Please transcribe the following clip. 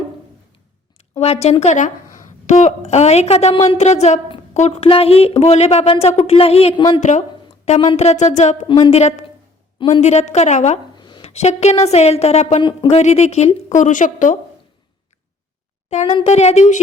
वाचन करा. तो एखादा मंत्र जप, कुठलाही भोलेबाबांचा कुठलाही एक मंत्र, त्या मंत्राचा जप मंदिरात करावा. शक्य नसेल तर आपण घरी देखील करू शकतो. त्यानंतर या दिवशी.